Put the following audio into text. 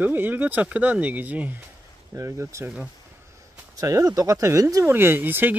여기 일교차 크다는 얘기지. 열교차가. 자, 얘도 똑같아. 왠지 모르게 이 색이.